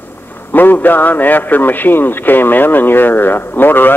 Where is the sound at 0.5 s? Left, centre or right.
Left.